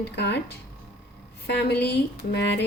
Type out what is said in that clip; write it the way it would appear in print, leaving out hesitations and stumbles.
Card, family, marriage.